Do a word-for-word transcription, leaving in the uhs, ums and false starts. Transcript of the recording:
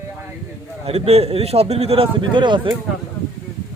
আরে বে- এই সবের ভিতরে আছে, ভিতরে আছে।